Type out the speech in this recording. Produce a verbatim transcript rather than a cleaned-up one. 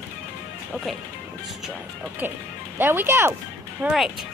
Okay, let's try. Okay, there we go. All right.